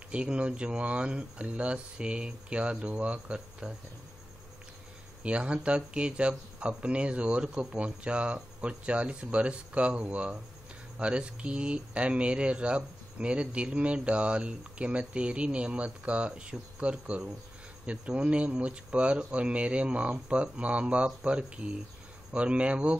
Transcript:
एक नौजवान अल्लाह से क्या दुआ करता है। यहाँ तक कि जब अपने ज़ोर को पहुँचा और 40 बरस का हुआ, अर्ज़ की, ऐ मेरे रब, मेरे दिल में डाल कि मैं तेरी नेमत का शुक्र करूँ जो तूने मुझ पर और मेरे माँ बाप पर की, और मैं वो।